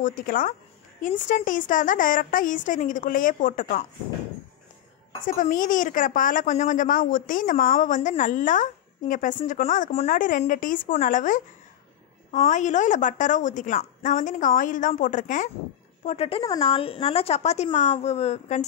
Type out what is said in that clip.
ஊற்றிக்கலாம். இன்ஸ்டன்ட் ஈஸ்ட்டாக இருந்தால் டைரெக்டாக ஈஸ்ட்டை நீங்கள் இதுக்குள்ளேயே போட்டுக்கலாம். ஸோ இப்போ மீதி இருக்கிற பாலை கொஞ்சம் கொஞ்சமாக ஊற்றி இந்த மாவை வந்து நல்லா நீங்கள் பிசைஞ்சுக்கணும். அதுக்கு முன்னாடி 2 டீஸ்பூன் அளவு ஆயிலோ இல்லை பட்டரோ ஊற்றிக்கலாம். நான் வந்து இன்றைக்கி ஆயில் தான் போட்டிருக்கேன். போட்டுட்டு நம்ம நல்லா சப்பாத்தி மாவு.